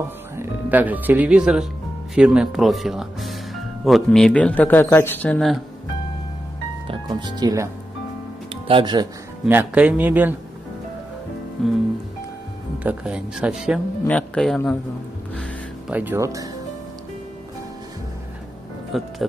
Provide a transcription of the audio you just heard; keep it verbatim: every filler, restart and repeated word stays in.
Также телевизор фирмы Профила. Вот мебель такая качественная, в таком стиле. Также мягкая мебель. Такая не совсем мягкая, она пойдет. Вот.